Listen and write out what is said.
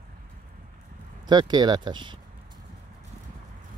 Tökéletes.